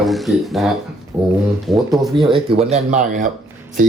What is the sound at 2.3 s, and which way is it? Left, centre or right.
Speech, centre.